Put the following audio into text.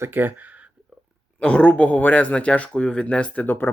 таке, грубо говоря, з натяжкою віднести до.